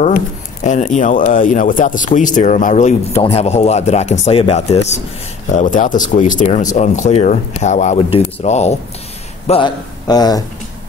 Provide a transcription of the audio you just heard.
And without the squeeze theorem, I really don't have a whole lot that I can say about this. Without the squeeze theorem, it's unclear how I would do this at all. But